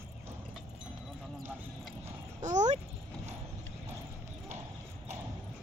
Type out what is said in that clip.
What?